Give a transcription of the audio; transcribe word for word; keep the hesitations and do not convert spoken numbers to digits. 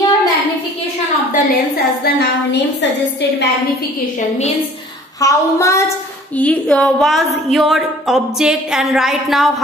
Magnification of the lens, as the name suggested, magnification means how much uh, was your object and right now.